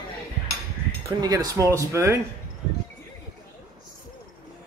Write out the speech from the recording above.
Couldn't you get a smaller spoon?